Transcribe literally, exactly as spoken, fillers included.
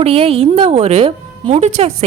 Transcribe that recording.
இந்த ஒரு முடிச்ச.